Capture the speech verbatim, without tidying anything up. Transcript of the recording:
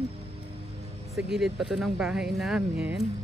Sa gilid pa to ng bahay namin.